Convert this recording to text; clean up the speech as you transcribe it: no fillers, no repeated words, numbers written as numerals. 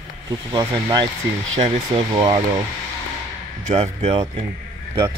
2019 Chevy Silverado drive belt and belt.